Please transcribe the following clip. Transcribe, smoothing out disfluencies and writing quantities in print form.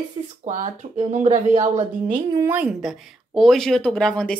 Esses quatro, eu não gravei aula de nenhum ainda. Hoje eu tô gravando esse.